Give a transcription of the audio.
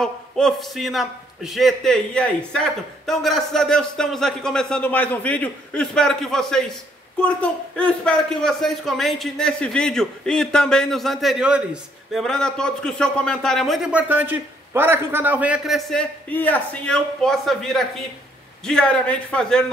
Oficina GTI aí, certo? Então, graças a Deus, estamos aqui começando mais um vídeo. Espero que vocês curtam, espero que vocês comentem nesse vídeo e também nos anteriores. Lembrando a todos que o seu comentário é muito importante para que o canal venha crescer e assim eu possa vir aqui diariamente fazer